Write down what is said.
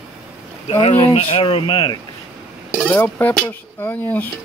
The onions, aromatics. Bell peppers, onions.